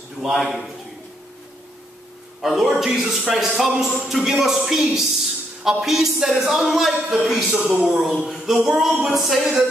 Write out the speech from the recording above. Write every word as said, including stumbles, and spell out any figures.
do I give to you." Our Lord Jesus Christ comes to give us peace, a peace that is unlike the peace of the world. The world would say that